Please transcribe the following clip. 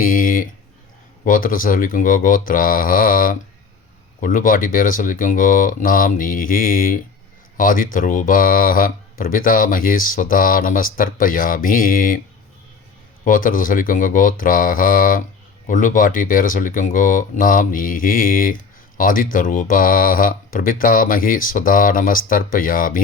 கோத்திரத்தை சொல்லிக்கோங்கோ. கோத்ராக கொள்ளுப்பாட்டி பேரை சொல்லிக்கோங்கோ. நாம் நீஹி ஆதித்தரூபாக பிரபிதாமகி ஸ்வதா நமஸ்தர்ப்பயாமி. கோத்திரத்தை சொல்லிக்கோங்க. கோத்ராக கொள்ளுப்பாட்டி பேரை சொல்லிக்கோங்கோ. நாம் நீஹி ஆதித்தரூபாக பிரபிதாமகி ஸ்வதா நமஸ்தர்ப்பயாமி.